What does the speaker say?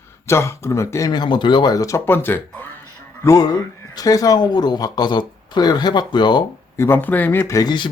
자, 그러면 게이밍 한번 돌려봐야죠. 첫 번째, 롤 최상업으로 바꿔서 플레이를 해봤고요. 일반 프레임이 120.